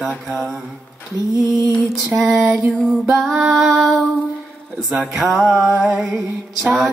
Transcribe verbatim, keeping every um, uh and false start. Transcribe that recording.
Kliče ljubav. Zakaj?